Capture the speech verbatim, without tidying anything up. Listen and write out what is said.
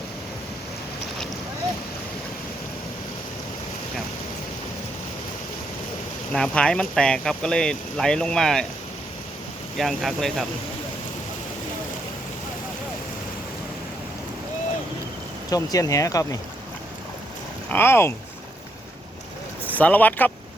ครับ หน้าผายมันแตกครับก็เลยไหลลงมา อย่างคักเลยครับ ชมเชียนแหครับนี่ อ้าว สารวัตรครับ